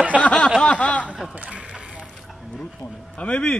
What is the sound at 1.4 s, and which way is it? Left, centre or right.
Speech, right.